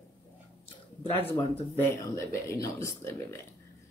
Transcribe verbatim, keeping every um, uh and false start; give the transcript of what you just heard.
But I just wanted to vent a little bit, you know, just a little bit.